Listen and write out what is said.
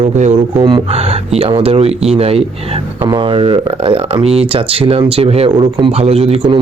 ভাই ওরকম আমাদেরও নাই। আমি চাচ্ছিলাম যে ভাইয়া ওরকম ভালো যদি কোনো।